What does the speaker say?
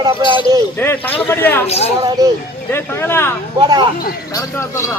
டேய். டேய் சகலபடியா. போடா டேய். டேய் சகலா. போடா. கரெக்டா சொல்றான்.